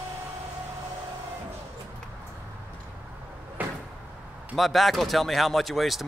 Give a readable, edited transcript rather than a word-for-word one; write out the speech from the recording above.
My back will tell me how much it weighs.